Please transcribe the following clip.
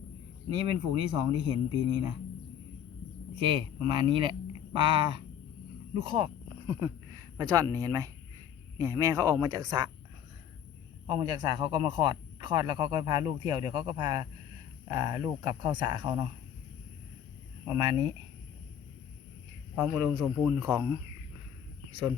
นี่เป็นฝูงที่สองที่เห็นปีนี้นะ โอเค ประมาณนี้แหละปลา ลูกคอก ปลาช่อนนี่เห็นไหม เนี่ยแม่เขาออกมาจากสระ ออกมาจากสระเขาก็มาคลอดคลอดแล้วเขาก็พาลูกเที่ยวเดี๋ยวเขาก็พา ลูกกลับเข้าสระเขาเนาะ ประมาณนี้ ความอุดมสมบูรณ์ของ สวน